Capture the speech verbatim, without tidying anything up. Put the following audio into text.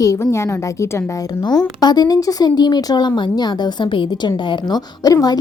കേവും ഞാൻ ഉണ്ടാക്കിയിട്ടുണ്ടായിരുന്നു. പതിനഞ്ച് സെൻറ്റിമീറ്ററോളം മഞ്ഞ് ആ ദിവസം പെയ്തിട്ടുണ്ടായിരുന്നു. ഒരു വലിയ.